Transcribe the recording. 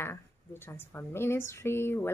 Be Transformed Ministry.